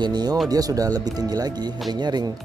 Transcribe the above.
Genio dia sudah lebih tinggi lagi, ringnya ring.